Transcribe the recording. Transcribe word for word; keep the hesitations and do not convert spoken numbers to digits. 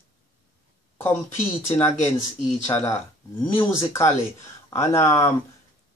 competing against each other musically. And um,